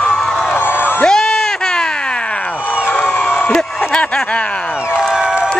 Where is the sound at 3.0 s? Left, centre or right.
Left.